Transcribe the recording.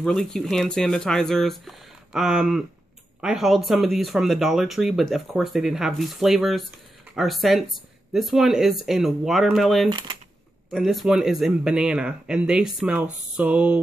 Really cute hand sanitizers. I hauled some of these from the Dollar Tree, but of course they didn't have these flavors or scents. This one is in watermelon, and this one is in banana, and they smell so